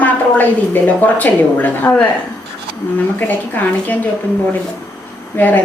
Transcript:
മാത്രമുള്ള ഇതില്ലല്ലോ, കുറച്ചല്ലേ ഉള്ളത്. അതെ. നമുക്കിടയ്ക്ക് കാണിക്കാൻ ചോപ്പിംഗ് ബോർഡിൽ വേറെ.